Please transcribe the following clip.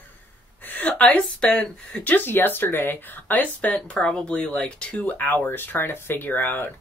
I spent, just yesterday, I spent probably like 2 hours trying to figure out.